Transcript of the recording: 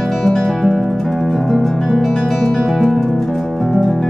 (no speech)